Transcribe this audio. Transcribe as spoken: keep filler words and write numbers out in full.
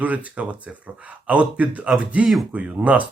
Дуже цікава цифра. А от під Авдіївкою нас.